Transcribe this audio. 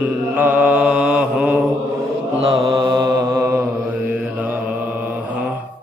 আল্লাহ। লা।